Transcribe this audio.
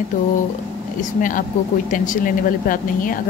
तो इसमें आपको कोई टेंशन लेने वाली बात नहीं है। अगर